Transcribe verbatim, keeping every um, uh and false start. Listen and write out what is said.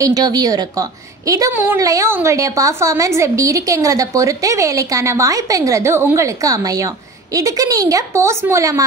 Interview இருக்கும். இது மூணுலையும் உங்களுடைய பர்ஃபார்மன்ஸ் எப்படி இருக்குங்கிறத பொறுத்து வேலைக்கான வாய்ப்புங்கிறது உங்களுக்கு அமையும். இதுக்கு நீங்கள் போஸ்ட் மூலமாக.